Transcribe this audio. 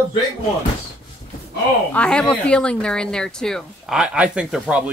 Big ones. Oh, I have a feeling they're in there too. I think they're probably.